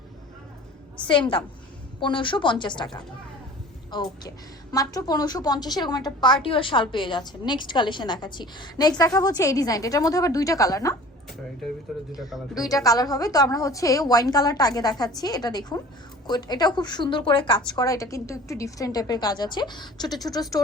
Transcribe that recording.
Same দাম 1550 টাকা। ওকে, মাত্র 1550 এরকম একটা পার্টি ওয়ার শাল পেয়ে যাচ্ছে। নেক্সট কালেকশন দেখাচ্ছি। নেক্সট দেখাবো হচ্ছে এই ডিজাইনটা। এটার মধ্যে আবার দুইটা কালার না? হ্যাঁ, এটার ভিতরে দুইটা কালার। দুইটা কালার হবে। তো আমরা হচ্ছে ওয়াইন কালারটা আগে দেখাচ্ছি। এটা দেখুন, এটাও খুব সুন্দর করে কাজ করা। এটা কিন্তু একটু ডিফারেন্ট টাইপের কাজ আছে, ছোট ছোট স্টোন।